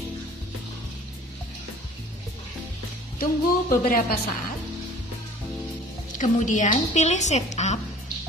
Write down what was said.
Tunggu beberapa saat. Kemudian pilih setup.